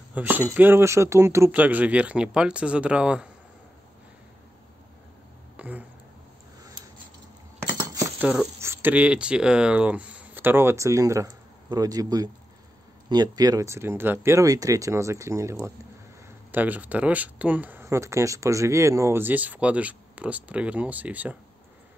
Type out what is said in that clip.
В общем, первый шатун, труп, также верхние пальцы задрала. Второго цилиндра вроде бы. Нет, первый цилиндр, да, первый и третий у нас заклинили, вот. Также второй шатун. Вот, конечно, поживее, но вот здесь вкладыш просто провернулся и все.